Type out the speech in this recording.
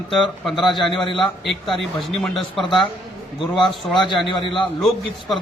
नंतर 15 जानेवारीला एक तारी भजनी मंडळ स्पर्धा, गुरुवार 16 जानेवारीला लोकगीत स्पर्धा.